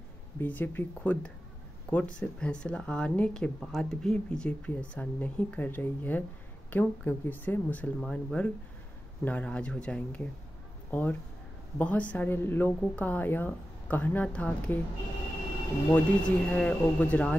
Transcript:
BJP खुद court से फैसला आने के बाद भी बीजेपी ऐसा नहीं कर रही है। क्यों? क्योंकि इससे मुसलमान वर्ग नाराज़ हो जाएंगे। और बहुत सारे लोगों का यह कहना था कि मोदी जी है वो गुजरात।